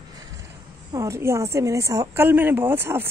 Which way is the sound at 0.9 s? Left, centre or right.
Centre.